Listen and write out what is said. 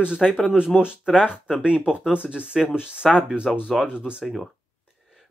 Está aí para nos mostrar também a importância de sermos sábios aos olhos do Senhor.